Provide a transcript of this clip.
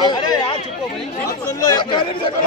अरे यार चुप हो भाई, सुन लो।